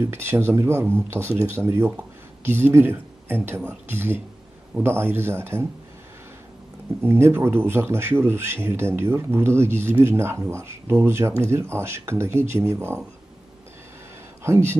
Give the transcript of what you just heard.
Bitişen zamir var mı? Muttasıl ref zamiri yok. Gizli bir ente var. Gizli. O da ayrı zaten. Neb'udu uzaklaşıyoruz şehirden diyor. Burada da gizli bir nahnu var. Doğru cevap nedir? A şıkkındaki cemi vavı. Hangisinin